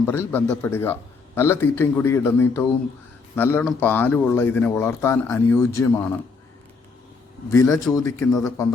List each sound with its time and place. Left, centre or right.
0.0 s speech: centre
7.5 s speech: centre
8.4 s a man's voice: centre